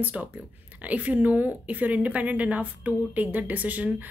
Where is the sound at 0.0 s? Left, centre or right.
Right.